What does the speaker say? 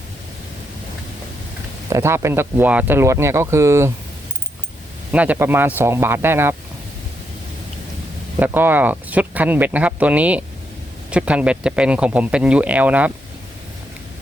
แต่ถ้าเป็นตะกั่วจรวดเนี่ยก็คือ น่าจะประมาณ 2 บาทได้นะครับ แล้วก็ชุดคันเบ็ดนะครับ ตัวนี้ชุดคันเบ็ดจะเป็นของผมเป็น UL นะครับ